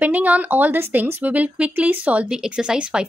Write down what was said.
Depending on all these things, we will quickly solve the exercise 5.